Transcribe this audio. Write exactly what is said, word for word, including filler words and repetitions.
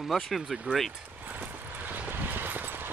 Mushrooms are great.